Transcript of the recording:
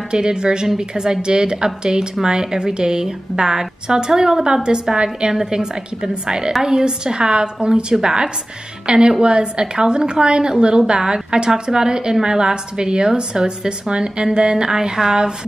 Updated version because I did update my everyday bag. So I'll tell you all about this bag and the things I keep inside it. I used to have only two bags, and it was a Calvin Klein little bag. I talked about it in my last video, so it's this one. And then I have